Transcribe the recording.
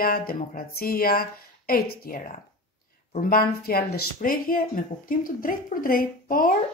Demokracia e të tjera. Përmban fjalë dhe shprehje me kuptim të drejtpërdrejtë, por.